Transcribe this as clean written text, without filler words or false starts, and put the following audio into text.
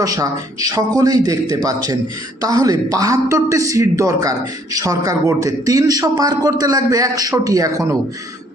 দশা সকলেই দেখতে পাচ্ছেন। তাহলে 72টি সিট দরকার সরকার গড়তে, 300 পার করতে লাগবে 100টি এখনও।